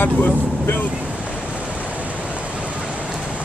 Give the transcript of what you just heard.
Was built.